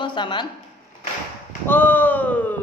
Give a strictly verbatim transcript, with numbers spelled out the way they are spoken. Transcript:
សាមានអូ។